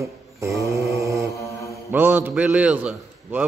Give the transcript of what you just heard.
Pronto, beleza. Agora